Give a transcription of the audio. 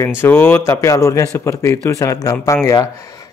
Screenshot, tapi alurnya seperti itu, sangat gampang ya.